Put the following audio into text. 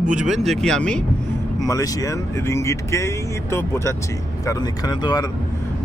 বুঝবেন যে কি আমি মালয়েশিয়ান রিঙ্গিটকেই তো বোঝাচ্ছি, কারণ এখানে তো আর